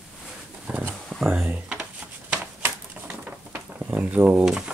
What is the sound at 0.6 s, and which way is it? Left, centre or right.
Speech, right.